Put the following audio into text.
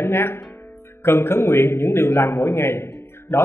Ác. Cần khấn nguyện những điều lành mỗi ngày. Đó.